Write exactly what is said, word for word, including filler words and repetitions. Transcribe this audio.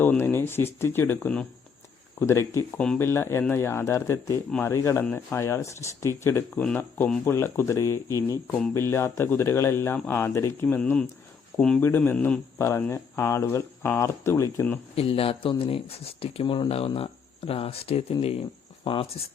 ഒന്നിനെ സൃഷ്ടിച്ചെടുക്കുന്നു. കുതിരയ്ക്ക് കൊമ്പില്ല എന്ന യാഥാർത്ഥ്യത്തെ മറികടന്ന് അയാൾ സൃഷ്ടിച്ചെടുക്കുന്ന കൊമ്പുള്ള കുതിരയെ ഇനി കൊമ്പില്ലാത്ത കുതിരകളെല്ലാം ആദരിക്കുമെന്നും കുമ്പിടുമെന്നും പറഞ്ഞ് ആളുകൾ ആർത്തുവിളിക്കുന്നു. ഇല്ലാത്ത ഒന്നിനെ സൃഷ്ടിക്കുമ്പോഴുണ്ടാകുന്ന രാഷ്ട്രീയത്തിന്റെയും ഫാസിസത്തിന്റെയും.